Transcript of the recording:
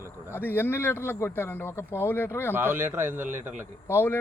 అది ఎన్ని లీటర్లకు కొట్టారండి? ఒక పావు లీటర్? పావు లీటర్ 500 లీటర్లకి. పావు.